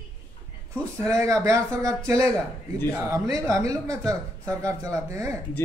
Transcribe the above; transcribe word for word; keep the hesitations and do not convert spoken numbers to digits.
खुश रहेगा, बिहार सरकार चलेगा। हम हम ही लोग ना सरकार चलाते हैं।